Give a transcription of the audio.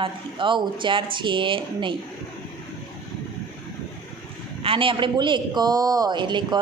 નથી, અ ઉચ્ચાર છે નહીં. આને આપણે બોલીએ ક એટલે ક.